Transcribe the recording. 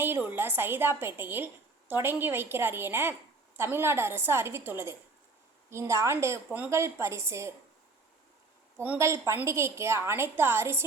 உள்ள சைதாப்பேட்டையில் தொடங்கி வைக்கிறார் என தமிழ்நாடு அரசு அறிவித்துள்ளது. இந்த ஆண்டு பொங்கல் பரிசு பொங்கல் பண்டிகைக்கு அனைத்து அரிசி.